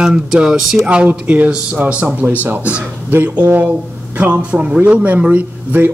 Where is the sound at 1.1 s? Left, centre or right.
Right.